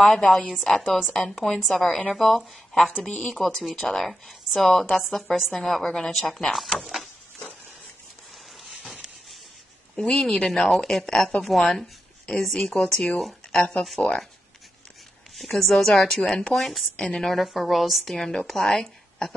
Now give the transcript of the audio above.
Y values at those endpoints of our interval have to be equal to each other. So that's the first thing that we're going to check now. We need to know if f of 1 is equal to f of 4, because those are our two endpoints, and in order for Rolle's theorem to apply, f